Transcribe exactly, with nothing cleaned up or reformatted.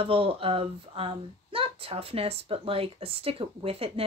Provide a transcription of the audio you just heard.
Level of, um, not toughness, but like a stick with itness.